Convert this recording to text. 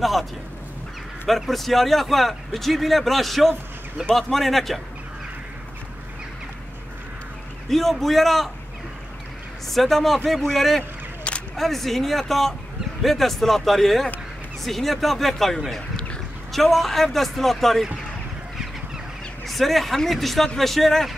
Nehatiye. Berpirsiyariya xwe bi cî bîne bila şov li Batmanê neke. Îro bûyera sedema vê bûyerê ev zihniyeta vê desthilatdariyê ye, zihniyeta vê qeyûmê ye. Çawa ev desthilatdarî serê hemî tişta diveşêre.